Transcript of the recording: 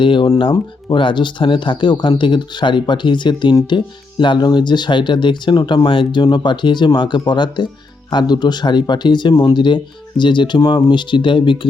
ওর নাম, ও রাজস্থানে থাকে, ওখান থেকে শাড়ি পাঠিয়েছে তিনটে। লাল রঙের যে শাড়িটা দেখছেন ওটা মায়ের জন্য পাঠিয়েছে মাকে পরাতে। আর দুটো শাড়ি পাঠিয়েছে মন্দিরে যে জেঠুমা মিষ্টি দেয় বিক্রি।